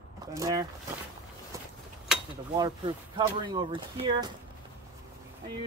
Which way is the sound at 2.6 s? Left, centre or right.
Centre.